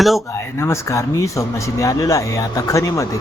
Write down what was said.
Hello गाय, नमस्कार. मी सोमनाथ शिंदे आलेलो आहे आता खणीमध्ये.